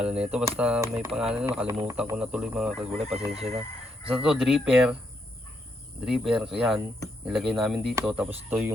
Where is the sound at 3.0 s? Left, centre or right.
Centre.